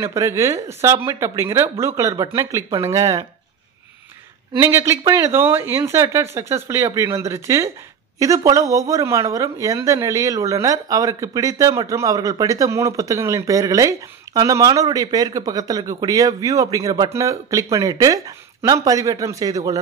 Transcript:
பிறகு சப்மிட் அப்படிங்கிற blue colour பட்டனை கிளிக் பண்ணுங்கள். நீங்கள் கிளிக் பண்ணினதும் இன்சர்டட் சக்ஸஸ்ஃபுல்லி அப்படின்னு வந்துருச்சு. இது போல் ஒவ்வொரு மாணவரும் எந்த நிலையில் உள்ளனர், அவருக்கு பிடித்த மற்றும் அவர்கள் படித்த 3 புத்தகங்களின் பெயர்களை அந்த மாணவருடைய பெயருக்கு பக்கத்தில் இருக்கக்கூடிய வியூ அப்படிங்கிற பட்டனை கிளிக் பண்ணிவிட்டு நாம் பதிவேற்றம் செய்து கொள்ளலாம்.